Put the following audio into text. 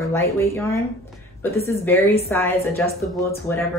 Lightweight yarn, but this is very size adjustable to whatever